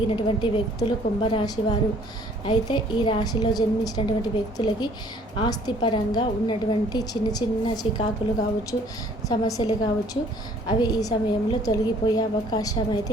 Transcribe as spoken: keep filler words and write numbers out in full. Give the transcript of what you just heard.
కలిగినటువంటి వ్యక్తులు కుంభరాశి వారు. అయితే ఈ రాశిలో జన్మించినటువంటి వ్యక్తులకి ఆస్తిపరంగా ఉన్నటువంటి చిన్న చిన్న చికాకులు కావచ్చు, సమస్యలు కావచ్చు, అవి ఈ సమయంలో తొలగిపోయే అవకాశం అయితే.